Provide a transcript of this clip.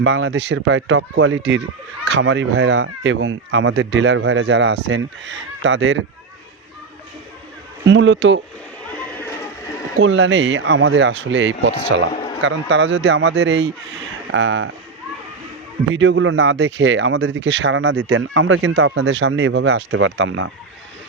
বাংলাদেশের প্রায় টপ কোয়ালিটির খামারি ভাইরা এবং আমাদের ডিলার ভাইরা যারা আছেন, তাদের মূলত কল্যাণেই আমাদের আসলে এই পথ চলা। কারণ তারা যদি আমাদের এই ভিডিওগুলো না দেখে আমাদের দিকে সাড়া না দিতেন, আমরা কিন্তু আপনাদের সামনে এভাবে আসতে পারতাম না।